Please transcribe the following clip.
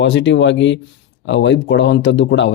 Positive ಆಗಿ vibe ಕೊಡುವಂಥದ್ದು ಕೂಡ.